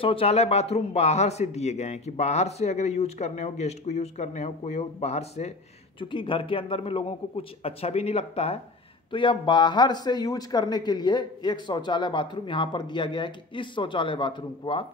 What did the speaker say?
शौचालय बाथरूम बाहर से दिए गए हैं कि बाहर से अगर यूज करने हो, गेस्ट को यूज करने हो, कोई हो बाहर से, चूँकि घर के अंदर में लोगों को कुछ अच्छा भी नहीं लगता है, तो यह बाहर से यूज करने के लिए एक शौचालय बाथरूम यहाँ पर दिया गया है कि इस शौचालय बाथरूम को आप।